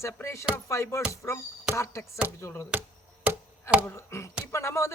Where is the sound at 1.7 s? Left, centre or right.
Left.